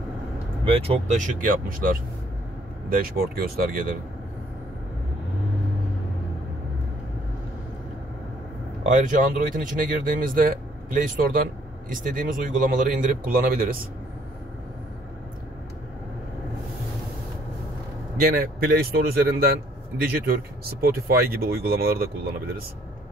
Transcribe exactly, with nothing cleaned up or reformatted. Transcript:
Ve çok da şık yapmışlar dashboard göstergeleri. Ayrıca Android'in içine girdiğimizde Play Store'dan istediğimiz uygulamaları indirip kullanabiliriz. Gene Play Store üzerinden Digiturk, Spotify gibi uygulamaları da kullanabiliriz.